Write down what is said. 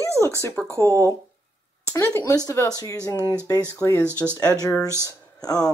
These look super cool. And I think most of us are using these basically as just edgers.